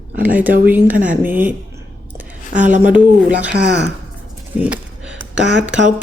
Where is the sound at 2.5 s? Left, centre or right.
Right.